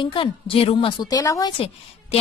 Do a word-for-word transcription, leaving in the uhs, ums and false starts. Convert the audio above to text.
Lincoln જે રૂમમાં સૂતેલા હોય છે.